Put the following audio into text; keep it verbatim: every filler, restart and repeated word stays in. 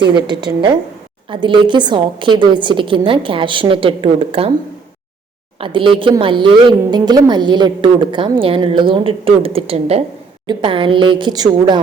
ചെയ്തിട്ടിട്ടുണ്ട്. അതിലേക്ക് സോക്ക് ചെയ്ത് വെച്ചിരിക്കുന്ന കാഷ്നട്ട് ഇട്ട് കൊടുക്കാം. അതിലേക്ക് മല്ലിയില ഉണ്ടെങ്കിൽ മല്ലിയില ഇട്ട് കൊടുക്കാം. ഞാനുള്ളതുകൊണ്ട് ഇട്ട് കൊടുത്തിട്ടുണ്ട്. ഒരു പാനിലേക്ക് ചൂടാ.